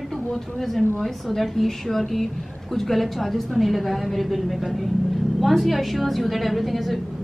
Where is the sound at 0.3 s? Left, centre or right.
Centre.